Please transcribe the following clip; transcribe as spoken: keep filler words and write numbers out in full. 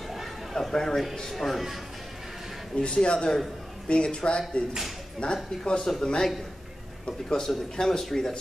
Aberrant sperm. And you see how they're being attracted, not because of the magnet, but because of the chemistry that's